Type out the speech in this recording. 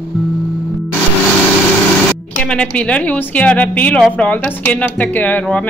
देखिए मैंने pillar use किया और peel off all the skin of the raw.